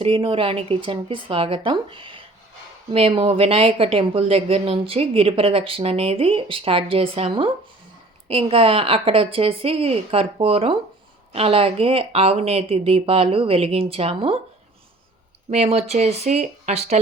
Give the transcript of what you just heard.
శ్రీనురాణి కిచెన్కి స్వాగతం. మేము వినాయక టెంపుల్ దగ్గర నుంచి గిరి ప్రదక్షిణ అనేది స్టార్ట్ చేసాము. ఇంకా అక్కడ వచ్చేసి కర్పూరం అలాగే ఆవునేతి దీపాలు వెలిగించాము. మేము వచ్చేసి.